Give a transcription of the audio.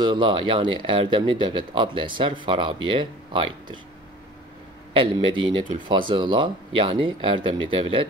Yani Erdemli Devlet adlı eser Farabi'ye aittir. El Medinetül Fazıla yani Erdemli Devlet.